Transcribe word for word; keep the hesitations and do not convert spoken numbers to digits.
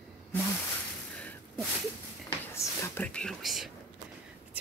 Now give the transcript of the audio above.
Мало. Ой, я сюда проберусь.